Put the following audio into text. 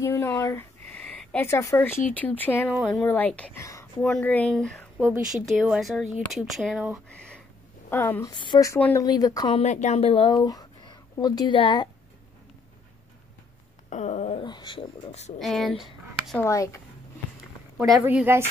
Yunar. It's our first YouTube channel, and we're like wondering what we should do as our YouTube channel. First one to leave a comment down below. We'll do that. And so like, whatever you guys